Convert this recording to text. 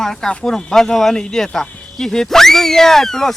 મારા કાકુ રમવા જવા નહીં દેતા કે હેતમ જોઈએ પેલો.